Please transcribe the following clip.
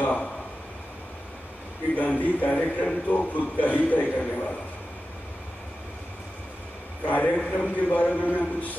कि गांधी कार्यक्रम तो खुद का ही तय करने वाला था। कार्यक्रम के बारे में मैं कुछ।